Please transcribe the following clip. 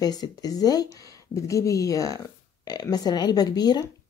فاسد. إزاي؟ بتجيبي مثلا علبة كبيرة.